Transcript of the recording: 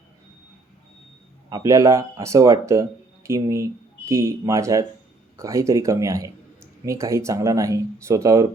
आपल्याला असं वाटतं की माझ्यात काहीतरी कमी आहे, मी काही चांगला नाही, स्वतःवर.